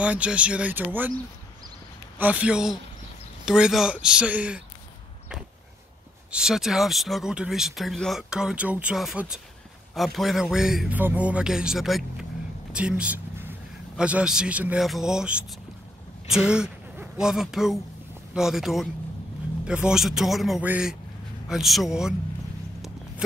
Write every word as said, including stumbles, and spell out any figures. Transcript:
Manchester United win. I feel the way that City, City have struggled in recent times, that coming to Old Trafford and playing away from home against the big teams, as this season they have lost to Liverpool. No, they don't. They've lost to Tottenham away and so on.